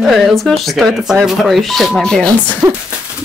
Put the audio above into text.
Alright, let's go start the fire before I shit my pants.